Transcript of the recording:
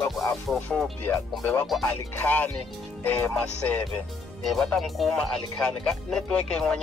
Va ku Afrophobia kumbe va ku Alikhani Maseve, va ta mi kuma Alikhani ka network yin'wanyana.